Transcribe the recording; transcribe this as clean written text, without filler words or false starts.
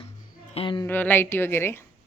And लाईटी वगैरे.